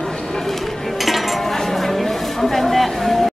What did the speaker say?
감사합니다.